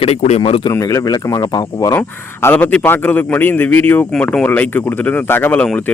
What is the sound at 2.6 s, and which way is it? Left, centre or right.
Speech, left.